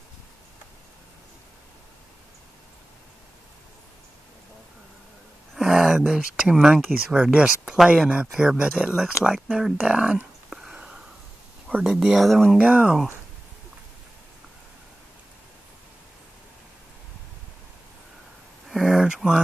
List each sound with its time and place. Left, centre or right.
5.5 s speech: centre
10.5 s a sound: centre
11.7 s speech: centre
12.2 s speech: centre
12.5 s speech: centre
18.7 s a sound: centre